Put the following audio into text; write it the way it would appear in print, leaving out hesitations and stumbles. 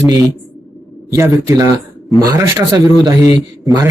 मी या व्यक्तीला महाराष्ट्राचा विरोध आहे. महाराष्ट्र.